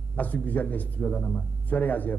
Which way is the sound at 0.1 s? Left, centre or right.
Left.